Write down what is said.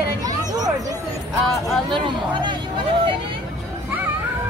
Or this is a little more.